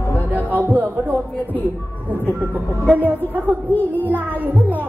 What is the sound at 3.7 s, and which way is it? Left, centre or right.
Child singing, left.